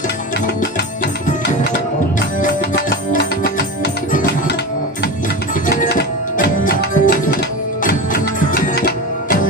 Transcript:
(no speech)